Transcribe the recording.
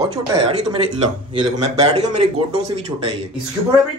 बहुत छोटा है यार ये तो मेरे, लो ये देखो मैं बैठ गया, मेरे गोडों से भी छोटा है ये। इसके ऊपर मैं अपनी